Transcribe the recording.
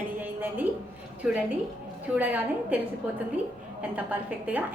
Ready అయిందండి. చూడండి, చూడగానే తెలిసిపోతుంది ఎంత పర్ఫెక్ట్గా.